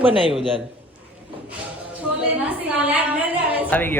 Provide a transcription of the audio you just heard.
બનાવ્યું છે આજ? આવી ગયો.